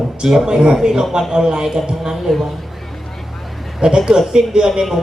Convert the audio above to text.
เจี๊ยบ ทำไมเขามีรางวัลออนไลน์กันทั้งนั้นเลยวะ แต่ถ้าเกิดสิ้นเดือนเนี่ยหนู